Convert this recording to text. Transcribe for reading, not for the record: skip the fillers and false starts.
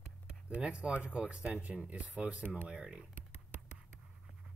The next logical extension is flow similarity.